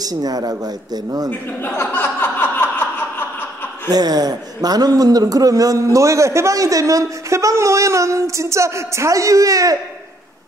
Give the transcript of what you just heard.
냐라고 할 때는 네, 많은 분들은 그러면 노예가 해방이 되면 해방 노예는 진짜 자유의